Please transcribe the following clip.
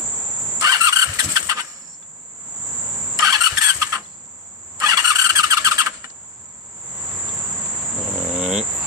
Alright.